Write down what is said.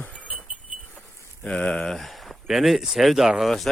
Beni sevdi arkadaşlar.